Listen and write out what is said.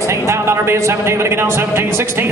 $16,000 bid, 17, but again now 17, 16.